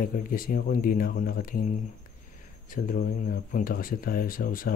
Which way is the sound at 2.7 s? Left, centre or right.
Left.